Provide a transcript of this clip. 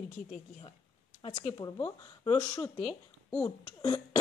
দীর্ঘিতে কি হয়। আজকে পড়ব রস্যুতে উট।